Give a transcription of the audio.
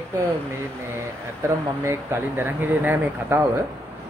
මේ ඇත්තටම මම මේ කලින් දැනන් හිටියේ නෑ මේ කතාව.